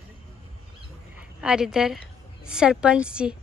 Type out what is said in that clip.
और इधर सरपंच जी।